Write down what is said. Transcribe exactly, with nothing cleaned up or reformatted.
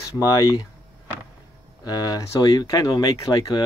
my uh, so you kind of make like a